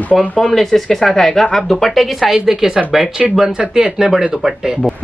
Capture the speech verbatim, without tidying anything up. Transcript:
पॉम पॉम laces के साथ आएगा। आप दुपट्टे की साइज देखिए सर, बेडशीट बन सकती है इतने बड़े दुपट्टे।